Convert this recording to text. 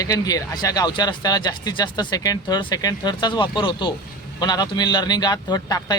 Second gear अशा गावच्या रस्त्याला जास्तीत जास्त second, third, second, थर्डचाच वापर होतो. पण आता तुम्ही लर्निंग आहात, थर्ड टाकता.